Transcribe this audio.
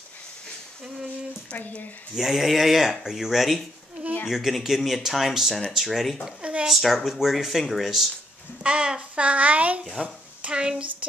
Right here. Yeah. Are you ready? Yeah. You're going to give me a time sentence. Ready? Okay. Start with where your finger is. 5 Yep. times